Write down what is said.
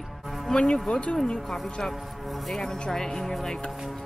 When you go to a new coffee shop, they haven't tried it and you're like,